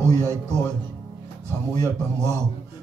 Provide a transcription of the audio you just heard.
Fakamoʻui ai koe, fakamoʻui ai pea mo au.